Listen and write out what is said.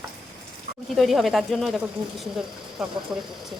কি তৈরি হবে তার জন্য দেখো গুড় কি সুন্দর টকবক করে ফুটছে।